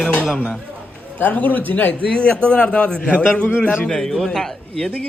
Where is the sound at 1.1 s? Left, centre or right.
Left.